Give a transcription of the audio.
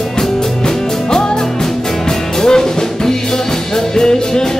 עוד טיפת הדשא.